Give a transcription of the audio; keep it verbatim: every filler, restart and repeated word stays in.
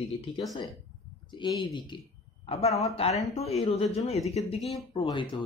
দিকে, ঠিক আছে, এই দিকে। আবার আমার কারেন্টও এই রোধের জন্য এদিকের দিকেই প্রবাহিত।